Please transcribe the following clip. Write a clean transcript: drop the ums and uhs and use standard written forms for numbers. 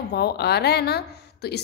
वाव आ रहा है ना, तो इस।